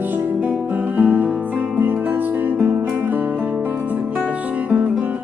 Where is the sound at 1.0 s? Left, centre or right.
Right.